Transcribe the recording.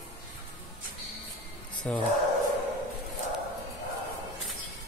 So.